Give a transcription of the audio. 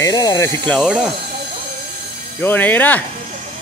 Negra la recicladora. Yo, negra.